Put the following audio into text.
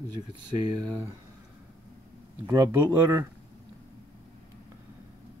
As you can see, Grub bootloader.